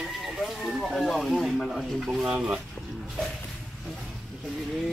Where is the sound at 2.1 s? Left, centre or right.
Centre.